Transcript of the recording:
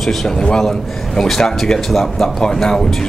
Consistently well, and we're starting to get to that point now, which is